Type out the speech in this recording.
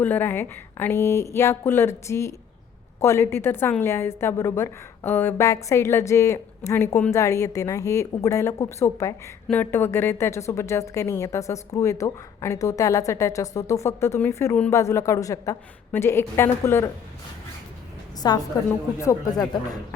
Cooler आहे आणि या कूलरची क्वालिटी तर चांगली आहेच, त्याबरोबर बॅक साईडला जे हनीकोंब जाळी येते ना, हे उघडायला खूप सोपं आहे. नट वगैरे त्याच्यासोबत जास्त काही नाही आहे, असा स्क्रू येतो आणि तो त्यालाच अटॅच असतो. तो फक्त तुम्ही फिरवून बाजूला काढू शकता. म्हणजे एकट्यानं कूलर साफ करणं खूप सोपं जातं.